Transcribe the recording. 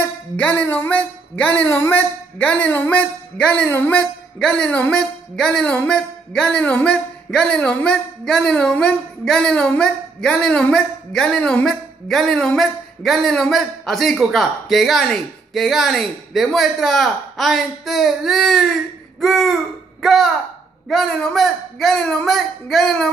Ganen los Mets, ganen los Mets, ganen los Mets, ganen los Mets, ganen los Mets, ganen los Mets, ganen los Mets, ganen los Mets, ganen los Mets, ganen los Mets, ganen los Mets, ganen los Mets, ganen los Mets, ganen los Mets. Así, Coca, que ganen, que ganen. Demuestra a G, K. Ganen los Mets, ganen los Mets, ganen los